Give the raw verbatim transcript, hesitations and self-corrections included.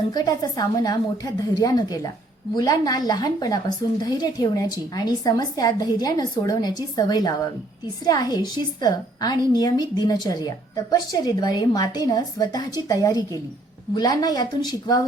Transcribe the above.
संकटाचा सामना मोठ्या धैर्यानं केला. मुलांना लहानपणापासून धैर्य ठेवण्याची आणि समस्या धैर्यानं सोडवण्याची सवय लावावी. तिसरे आहे शिस्त आणि नियमित दिनचर्या. तपश्चर्येद्वारे मातेनं स्वतःची तयारी केली. मुलांना यातून शिकवावं.